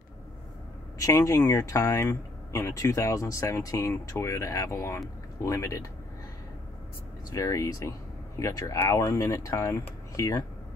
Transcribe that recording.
Changing your time in a 2017 Toyota Avalon Limited. It's very easy. You got your hour and minute time here.